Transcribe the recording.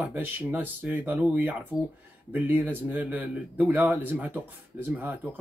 باش الناس يضلوا يعرفوا باللي لازم الدولة لازمها توقف، لازمها توقف.